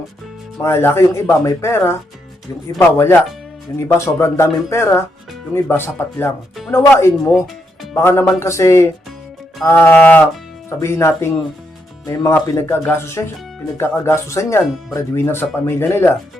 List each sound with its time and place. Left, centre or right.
0.6 s speech: left
7.3 s music: centre
7.9 s speech: left
10.7 s speech: left